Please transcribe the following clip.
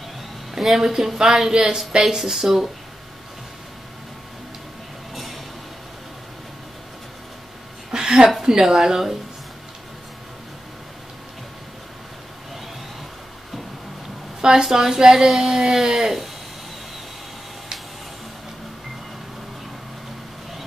And then we can finally do a space assault. I have no alloys. Firestorm is ready!